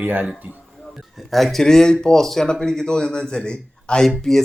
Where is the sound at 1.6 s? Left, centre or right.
Centre.